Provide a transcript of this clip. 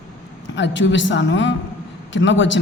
అది చూపిస్తాను. కిందకు వచ్చిన.